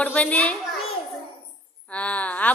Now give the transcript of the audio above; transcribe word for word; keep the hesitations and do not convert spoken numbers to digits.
ఓడిపోయింది. ఆ.